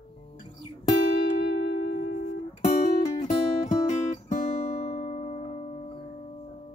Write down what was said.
(no speech)